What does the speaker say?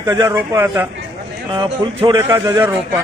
1000 રોપા હતા, ફૂલછોડ 1000 રોપા.